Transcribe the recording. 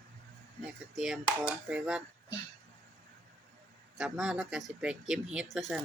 แม่ก็เตรียมของไปวัด กลับมาแล้วก็สิไปเก็บเห็ดว่าซั่น